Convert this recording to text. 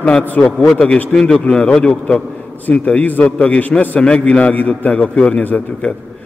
Átlátszóak voltak és tündöklően ragyogtak, szinte izzadtak, és messze megvilágították a környezetüket.